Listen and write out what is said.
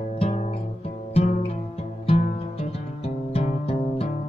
(no speech)